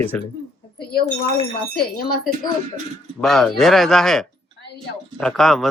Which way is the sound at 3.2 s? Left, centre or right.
Centre.